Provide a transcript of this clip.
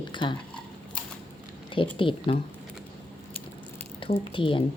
ค่ะ เทปติดเนาะ ธูปเทียน